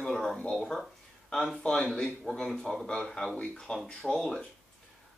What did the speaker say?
Similar motor. And finally, we're going to talk about how we control it.